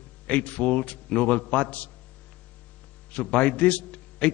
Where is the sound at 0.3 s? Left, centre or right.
Left.